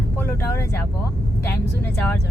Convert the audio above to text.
Polo টাওয়ারে যাব time জোনে যাওয়ার জন্য।